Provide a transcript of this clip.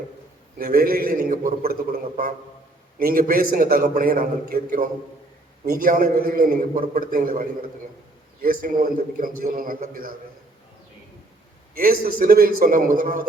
இந்த வேலைகளை நீங்க பொறுப்படுத்திக் கொள்ளுங்கப்பா. நீங்க பேசுங்க தகப்பனே, நாங்கள் கேட்கிறோம். மீதியான வேலைகளை நீங்க பொறுப்படுத்தி எங்களை வழி நடத்துங்க. இயேசு மூலம் ஜெபிக்கிறோம் ஜீவனும் நல்ல பிதாவே. இயேசு சிலுவையில் சொன்ன முதலாவது.